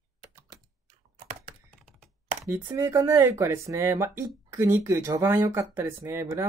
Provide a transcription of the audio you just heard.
立命館大学はですね、1区、2区、序盤良かったですね。ブラ